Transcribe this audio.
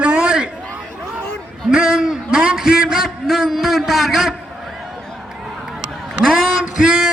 100หนึ่งน้องครีมครับ10,000 บาทครับ น้องครี